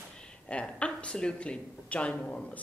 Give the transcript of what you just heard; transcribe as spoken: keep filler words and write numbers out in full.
Uh, absolutely ginormous.